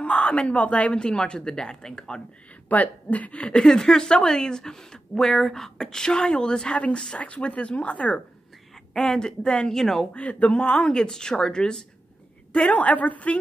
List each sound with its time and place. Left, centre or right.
0.0 s speech: left
2.7 s speech: left
3.6 s speech: centre
7.2 s speech: left
8.9 s speech: centre
9.8 s speech: centre
10.1 s speech: left; by 11.8 s centre
12.7 s speech: left